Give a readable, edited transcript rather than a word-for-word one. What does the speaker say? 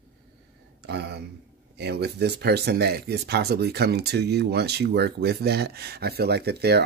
And with this person that is possibly coming to you, once you work with that, I feel like that there